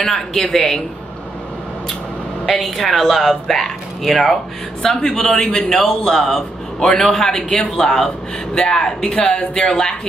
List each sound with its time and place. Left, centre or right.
0.0 s a man's voice: centre
2.4 s a man's voice: centre